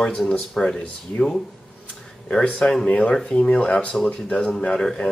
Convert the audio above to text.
Words in the spread is you. Air sign, male or female, absolutely doesn't matter.